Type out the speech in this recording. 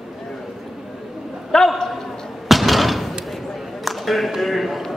Down.